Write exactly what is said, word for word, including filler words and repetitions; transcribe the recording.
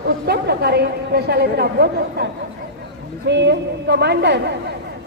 उत्तम प्रकारे प्रशालेत राबवत असतात. मी कमांडर.